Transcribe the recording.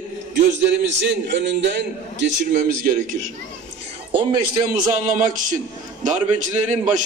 Gözlerimizin önünden geçirmemiz gerekir. 15 Temmuz'u anlamak için darbecilerin başı